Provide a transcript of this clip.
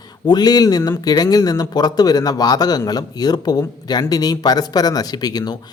ഉള്ളിയിൽ നിന്നും കിഴങ്ങിൽ നിന്നും പുറത്തു വരുന്ന വാതകങ്ങളും ഈർപ്പവും രണ്ടിനെയും പരസ്പരം നശിപ്പിക്കുന്നു.